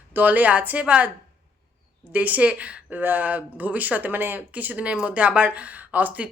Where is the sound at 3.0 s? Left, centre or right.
Right.